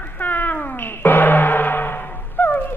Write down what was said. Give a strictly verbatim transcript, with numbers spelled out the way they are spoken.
行。對。